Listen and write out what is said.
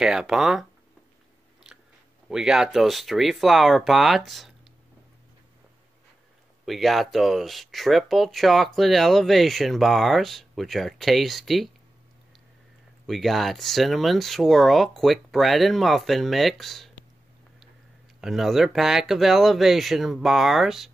Cap, huh? We got those 3 flower pots. We got those triple chocolate elevation bars, which are tasty. We got cinnamon swirl, quick bread and muffin mix. Another pack of elevation bars.